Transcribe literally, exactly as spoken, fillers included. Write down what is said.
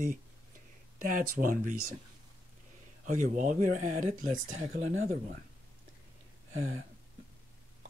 That's one reason. Okay, while we are at it, let's tackle another one. Uh,